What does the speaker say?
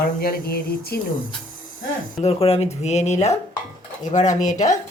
গরম জলে দিয়ে দিচ্ছি নুন। হ্যাঁ, সুন্দর করে আমি ধুয়ে নিলাম। এবার আমি এটা